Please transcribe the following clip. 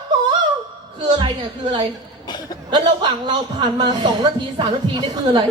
คืออะไรเนี่ยคืออะไร แล้วระหว่างเราผ่านมา2 นาที3 นาทีนี่คืออะไร